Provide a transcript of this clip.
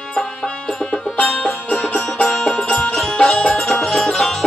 (no speech)